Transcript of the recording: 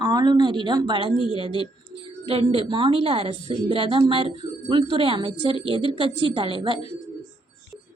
ஆளுநரிடம் வழங்குகிறது. 2. மாநில அரசு பிரதமர், உள்துறை அமைச்சர், எதிர்க்கட்சித் தலைவர்.